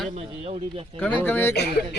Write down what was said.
कमीत कमी एक.